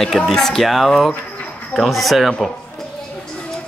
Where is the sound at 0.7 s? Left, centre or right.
Centre.